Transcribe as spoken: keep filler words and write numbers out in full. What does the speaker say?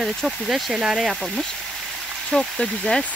Çok güzel şelale yapılmış. Çok da güzel.